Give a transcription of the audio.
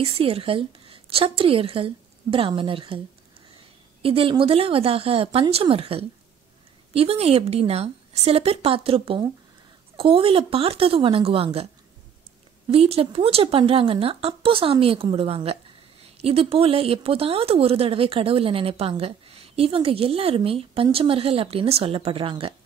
வைசியர்கள், சத்திரியர்கள், பிராமணர்கள். இதில் முதலாவதாக பஞ்சமர்கள். இவங்க எப்படின்னா, சில பேர் பார்த்துருப்போம், கோவிலை பார்த்ததும் வணங்குவாங்க, வீட்டில் பூஜை பண்றாங்கன்னா அப்போ சாமியை கும்பிடுவாங்க. இது போல எப்போதாவது ஒரு தடவை கடவுளை நினைப்பாங்க. இவங்க எல்லாருமே பஞ்சமர்கள் அப்படின்னு சொல்லப்படுறாங்க.